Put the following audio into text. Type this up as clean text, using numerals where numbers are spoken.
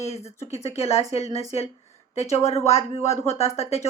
चुकीचं केलं असेल नसेल त्याच्यावर वादविवाद होत असतात. त्याच्यावर.